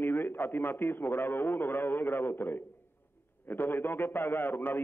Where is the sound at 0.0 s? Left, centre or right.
Left.